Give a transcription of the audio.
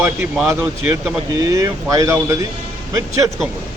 Party Madhav చేరితే మాకు ఏం ఫాయిదా ఉండదు, మేము చేర్చుకోము కూడా.